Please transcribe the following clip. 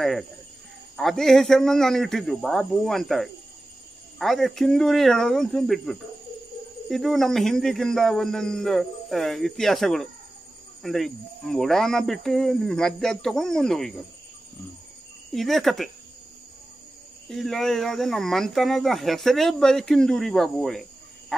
ಹೇಳ್ತಾರೆ. ಅದೇ ಹೆಸರನ್ನ ನನಗೆ ಇಟ್ಟಿದ್ದು ಬಾಬು ಅಂತ. ಆದರೆ ಕಿಂದೂರಿ ಹೇಳೋದು ಅಂತ ಬಿಟ್ಬಿಟ್ರು. ಇದು ನಮ್ಮ ಹಿಂದಿಗಿಂದ ಒಂದೊಂದು ಇತಿಹಾಸಗಳು. ಅಂದರೆ ಉಡಾನ ಬಿಟ್ಟು ಮಧ್ಯ ತಗೊಂಡು ಮುಂದೆ ಹೋಗೋದು, ಇದೇ ಕತೆ. ಇಲ್ಲ, ಯಾವುದೇ ನಮ್ಮ ಮಂತನದ ಹೆಸರೇ ಬರೀ ಕಿಂದೂರಿ ಬಾಬು ಒಳೆ.